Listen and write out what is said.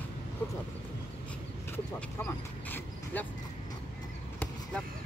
Footwork, footwork, come on, left, left.